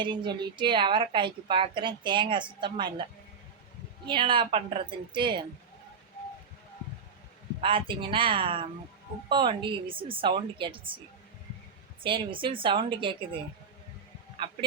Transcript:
சரின்னு சொல்லிட்டு அவரைக்காய்க்கு பார்க்குறேன், தேங்காய் சுத்தமாக இல்லை. என்னடா பண்ணுறதுன்ட்டு பார்த்தீங்கன்னா குப்பை வண்டி விசில் சவுண்டு கேட்டுச்சு. சரி, விசில் சவுண்டு கேட்குது. அப்படி.